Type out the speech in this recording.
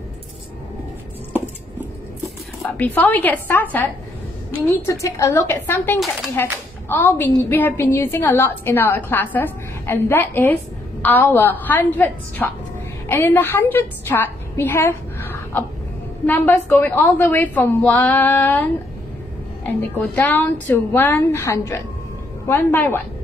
But before we get started, we need to take a look at something that we have been using a lot in our classes, and that is our hundreds chart. And in the hundreds chart, we have numbers going all the way from 1 and they go down to 100, one by one.